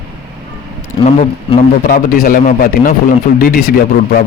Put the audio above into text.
நம்ம ப்ராப்பர்ட்டிஸ் எல்லாமே பார்த்தீங்கன்னா full and full DTCP approved.